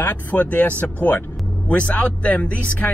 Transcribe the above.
For their support. Without them, these kind